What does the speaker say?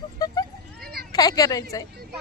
काय करायचंय?